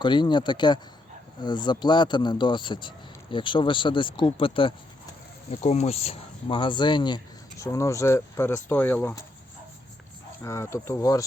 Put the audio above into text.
Коріння таке заплетене досить. Якщо ви ще десь купите в якомусь магазині, що воно вже перестояло, тобто в горщику.